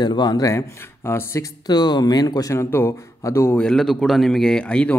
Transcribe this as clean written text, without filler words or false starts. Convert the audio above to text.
ಅಲ್ವಾ? ಅಂದರೆ sixth main question ಅಂತೂ ಅದು ಎಲ್ಲದೂ ಕೂಡ ನಿಮಗೆ 5.